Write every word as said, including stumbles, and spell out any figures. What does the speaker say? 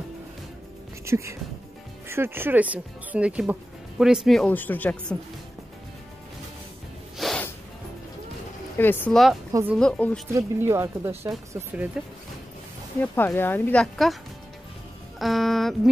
Küçük. Şu, şu resim. Üstündeki bu. Bu resmi oluşturacaksın. Evet, Sıla puzzle'ı oluşturabiliyor arkadaşlar kısa sürede. Yapar yani. Bir dakika. Ee,